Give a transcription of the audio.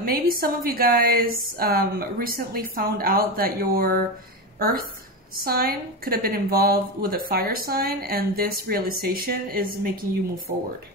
Maybe some of you guys recently found out that your earth sign could have been involved with a fire sign, and this realization is making you move forward.